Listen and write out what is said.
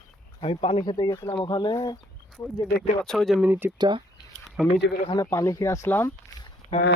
আমি পানি খেতে গেছিলাম ওখানে, ওই যে দেখতে পাচ্ছ ওই যে মিনি টিপটা, মিনি টিপের ওখানে পানি খেয়ে আসলাম। হ্যাঁ।